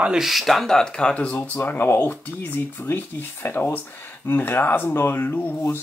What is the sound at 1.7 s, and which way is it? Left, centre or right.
Speech, left.